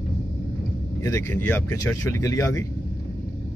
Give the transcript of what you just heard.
ये देखें जी, आपके चर्च वाली गली आ गई।